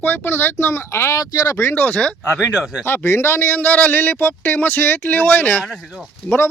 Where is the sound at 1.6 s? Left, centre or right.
Left.